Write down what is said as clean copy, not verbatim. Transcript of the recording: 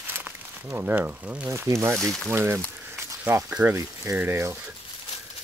I don't know. I think he might be one of them soft curly Airedales.